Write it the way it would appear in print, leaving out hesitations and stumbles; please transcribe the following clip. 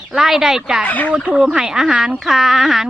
รายได้จาก YouTube ให้อาหารค่าอาหาร